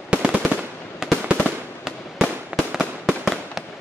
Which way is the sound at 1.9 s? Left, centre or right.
Centre.